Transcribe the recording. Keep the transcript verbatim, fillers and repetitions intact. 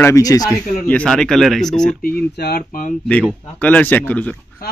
ये पीछे इसके ये सारे कलर लगे हुए, सारे कलर है इसके एक दो सिर्फ। तीन चार पाँच छः देखो कलर सात आठ नौ। चेक करो जरा।